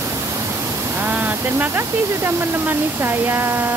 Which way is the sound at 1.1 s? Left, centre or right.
Right.